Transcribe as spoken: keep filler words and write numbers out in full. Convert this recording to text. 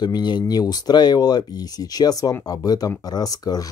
Меня не устраивало, и сейчас вам об этом расскажу.